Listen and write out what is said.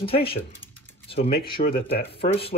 So make sure that that first